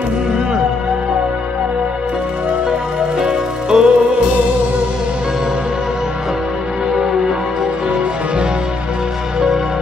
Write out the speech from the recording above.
Oh.